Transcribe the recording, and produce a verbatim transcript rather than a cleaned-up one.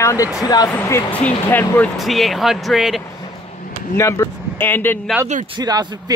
Found a two thousand fifteen Kenworth T eight hundred number and another two thousand fifteen.